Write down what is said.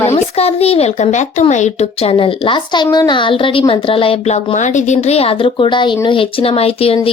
ನಮಸ್ಕಾರ ರೀ, welcome back to my YouTube channel. Last time ನಾ ಆಲ್ರೆಡಿ ಮಂತ್ರಾಲಯ ಬ್ಲಾಗ್ ಮಾಡಿದೀನಿ, ಆದ್ರೂ ಕೂಡ ಇನ್ನೂ ಹೆಚ್ಚಿನ ಮಾಹಿತಿಯೊಂದಿಗೆ.